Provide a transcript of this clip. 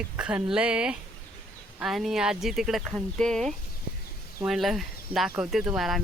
खणलंय आणि आजी तिकडे खणते. म्हणलं दाखवते तुम्हाला.